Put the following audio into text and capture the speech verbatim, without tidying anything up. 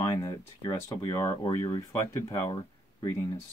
Find that your S W R or your reflected power reading is